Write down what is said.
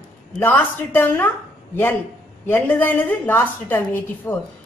Last டேர்ம்னா L. L தான் என்னது? Last term 84.